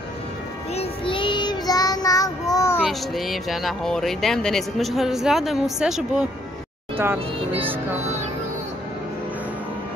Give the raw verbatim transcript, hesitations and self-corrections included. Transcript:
Пішли вже на гору. Пішли вже на гору. Йдемо, Денисик. Ми ж розглядаємо все, щоб було так близько.